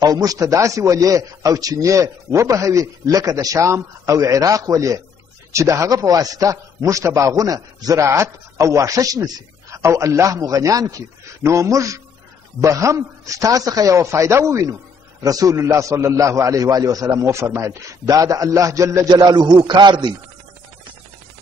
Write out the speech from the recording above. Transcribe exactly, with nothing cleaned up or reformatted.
او موږ ته داسې ولې او چینې وبهوي لکه د شام او عراق ولې، چې د هغه په واسطه موږ ته باغونه، زراعت او واښه شنه سي او الله مو غنیان کړي، نو موږ به هم ستا څخه یوه فایده ووینو. رسول الله صلی الله علیه و آله وسلم وفرمایل، دا د الله جل جلاله کار دی.